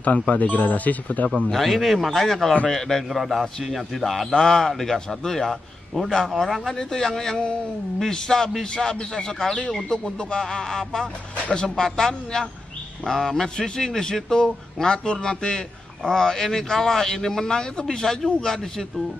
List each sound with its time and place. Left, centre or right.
0.3 s speech: left
1.5 s a man's voice: centre
3.1 s a man's voice: centre